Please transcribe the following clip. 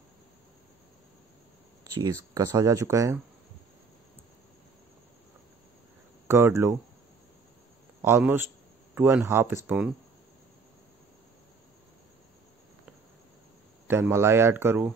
चीज़ कसा जा चुका है। Curd low, almost 2.5 spoon. Then मलाई ऐड करो।